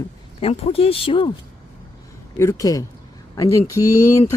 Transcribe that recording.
그냥 포기했슈. 이렇게 완전 긴.